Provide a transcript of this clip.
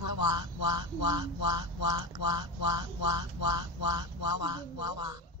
Wah wah wah wah wah wah wah wah wah wah wah wah wah wah.